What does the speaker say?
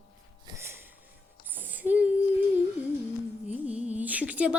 Eshikcha.